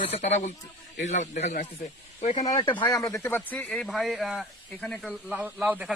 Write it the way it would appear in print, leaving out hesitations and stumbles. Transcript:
তারা বলছে এই লাউ দেখার জন্য আসতেছে। তো এখানে আর একটা ভাই আমরা দেখতে পাচ্ছি, এই ভাই এখানে একটা লাউ দেখা।